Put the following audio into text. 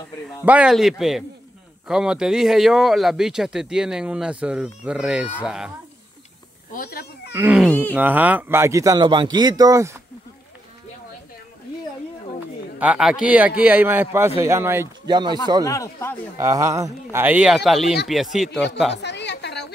Vaya, Lipe. Como te dije yo, las bichas te tienen una sorpresa. Otra. Ajá. Aquí están los banquitos. Aquí hay más espacio, ya no hay sol. Ajá. Ahí hasta limpiecito está.